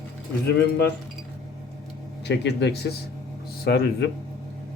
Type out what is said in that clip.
Üzümüm var. Çekirdeksiz sarı üzüm.